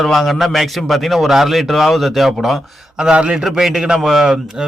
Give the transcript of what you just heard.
வாங்கினா மேக்ஸிமம் பார்த்தீங்கன்னா ஒரு அரை லிட்டராவது தேவைப்படும். அந்த அரை லிட்டர் பெயிண்ட்டுக்கு நம்ம